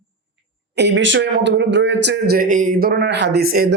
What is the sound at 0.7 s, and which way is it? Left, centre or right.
Speech, right.